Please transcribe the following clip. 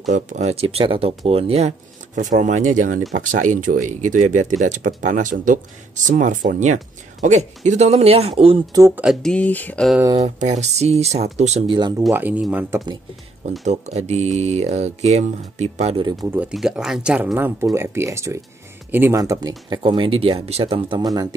Chipset ataupun ya performanya jangan dipaksain cuy gitu ya, biar tidak cepat panas untuk smartphone-nya. Oke, itu teman-teman ya untuk di versi 192 ini mantep nih. Untuk di game FIFA 2023 lancar 60 fps cuy. Ini mantap nih, recommended ya, bisa teman-teman nanti.